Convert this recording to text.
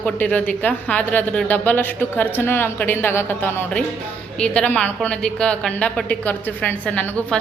ಕೊಟ್ಟಿರೋದಕ್ಕೆ. ಆದ್ರೆ ಅದ್ರ ಡಬಲ್ ಅಷ್ಟು ಖರ್ಚು ನಮ್ಮ ಕಡೆಯಿಂದ ಆಗಾಕತ್ತಾವ ನೋಡ್ರಿ. ಈ ಥರ ಮಾಡ್ಕೊಳೋದಿಕ್ಕೆ ಕಂಡಾಪಟ್ಟಿ ಖರ್ಚು ಫ್ರೆಂಡ್ಸ್. ನನಗೂ ಫಸ್ಟ್.